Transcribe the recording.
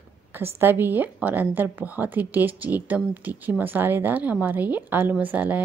खस्ता भी है और अंदर बहुत ही टेस्टी एकदम तीखी मसालेदार हमारा ये आलू मसाला है।